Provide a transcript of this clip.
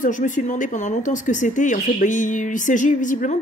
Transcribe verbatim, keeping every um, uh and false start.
Alors, je me suis demandé pendant longtemps ce que c'était et en fait, bah, il, il s'agit visiblement